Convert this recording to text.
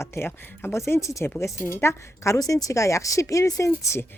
같아요. 한번 센치 재보겠습니다. 가로 센치가 약 11cm.